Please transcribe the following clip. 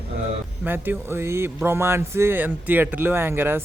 മാത്യു, ഈ ബ്രൊമാൻസ് തിയേറ്ററിൽ ഭയങ്കര